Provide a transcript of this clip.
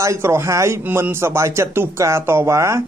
ក្រហាយមិនសប្បាយចិត្តទុះការតវ៉ា។